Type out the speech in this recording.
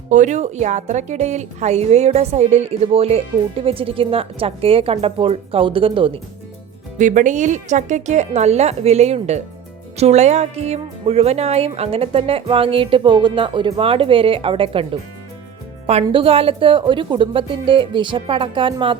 ഒരു യാത്രക്കിടയിൽ ഹൈവേയുടെ സൈഡിൽ ഇതുപോലെ കൂട്ടിവെച്ചിരിക്കുന്ന ചക്കയെ കണ്ടപ്പോൾ കൗതുകം തോന്നി. വിപണിയിൽ ചക്കയ്ക്ക് നല്ല വിലയുണ്ട്. ചുളയാക്കിയും മുഴുവനായും അങ്ങനെ തന്നെ വാങ്ങിയിട്ട് പോകുന്ന ഒരുപാട് പേരെ അവിടെ കണ്ടു. പണ്ടുകാലത്ത് ഒരു കുടുംബത്തിന്റെ വിശപ്പടക്കാൻ മാത്രം.